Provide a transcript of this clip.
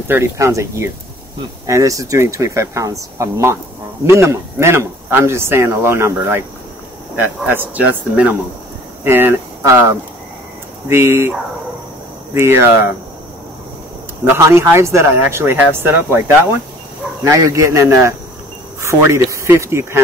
30 pounds a year. And this is doing 25 pounds a month. Minimum, minimum. I'm just saying a low number, like that's just the minimum. And the HoneyHives that I actually have set up, like that one, now you're getting into 40 to 50 pounds.